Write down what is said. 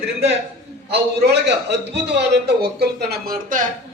ಆ ಊರೊಳಗ ಅದ್ಭುತವಾದಂತ ಒಕ್ಕಲ್ತನ ಮಾಡ್ತಾ.